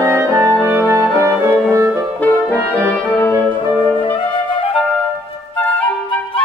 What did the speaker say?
(no speech)